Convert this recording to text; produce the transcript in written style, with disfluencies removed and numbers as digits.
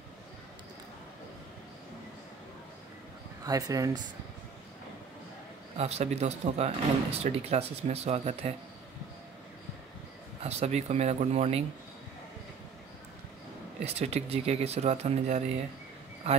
Hi friends, आप सभी दोस्तों का N study classes में स्वागत है। आप सभी को मेरा good morning. Static GK की शुरुआत होने जा रही है। आज।